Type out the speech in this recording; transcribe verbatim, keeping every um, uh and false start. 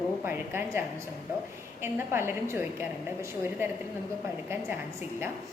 പഴുക്കാൻ chance ഉണ്ടോ എന്ന് പലരും ചോദിക്കാറുണ്ട്. പക്ഷെ ഒരു തരത്തിലും നമുക്ക് പഴുക്കാൻ ചാൻസ് ഇല്ല.